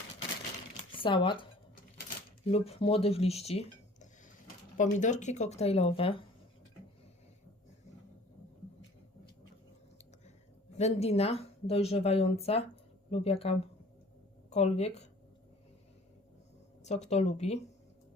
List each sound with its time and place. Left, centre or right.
0.9 s speech: centre
2.0 s dishes: left
4.8 s a woman's voice: left
10.8 s a woman's voice: left
16.8 s a woman's voice: left